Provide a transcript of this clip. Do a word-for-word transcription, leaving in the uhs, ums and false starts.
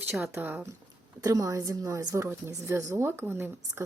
Дівчата тримають зі мною зворотній зв'язок, вони сказали,